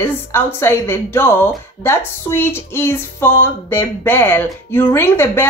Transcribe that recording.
Outside the door, that switch is for the bell. You ring the bell.